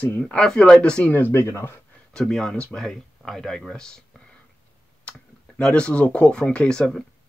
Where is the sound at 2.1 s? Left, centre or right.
Centre.